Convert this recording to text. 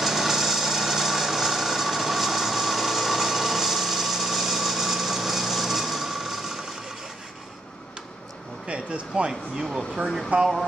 Okay, at this point, you will turn your power